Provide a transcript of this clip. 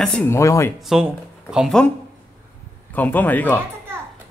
先唔可以開，so confirm 係呢個。